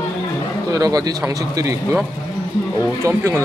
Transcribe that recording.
또 여러 가지 장식들이 있고요. 오, 점핑을.